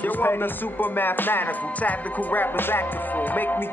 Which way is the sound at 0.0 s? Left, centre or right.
Left.